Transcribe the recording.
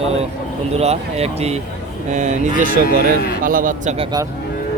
তো বন্ধুরা, একটি নিজস্ব ঘরের পালা বাচ্চা কাকার।